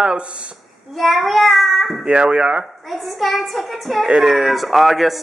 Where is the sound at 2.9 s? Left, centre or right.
Centre.